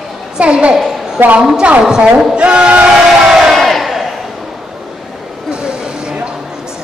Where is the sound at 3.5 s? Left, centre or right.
Centre.